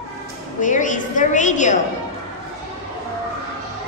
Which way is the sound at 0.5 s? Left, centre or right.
Left.